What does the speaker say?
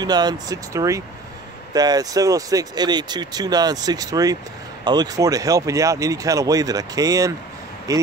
2963. That's 706-882-2963. I look forward to helping you out in any kind of way that I can. Any